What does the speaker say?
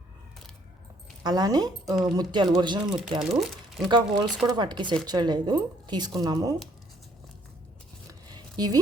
అలానే ముత్యాలు, ఒరిజినల్ ముత్యాలు, ఇంకా హోల్స్ కూడా వాటికి సెట్ చేయలేదు, తీసుకున్నాము. ఇవి.